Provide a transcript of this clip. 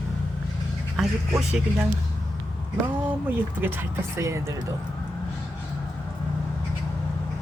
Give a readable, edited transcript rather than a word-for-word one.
아주 꽃이 그냥 너무 예쁘게 잘 폈어요, 얘네들도.